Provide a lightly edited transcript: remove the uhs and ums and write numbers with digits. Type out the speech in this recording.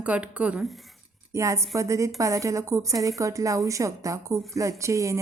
Cut करून याच पद्धतीत पराठ्याला खूप सारे कट लावू शकता, खूप लच्छे येण्या.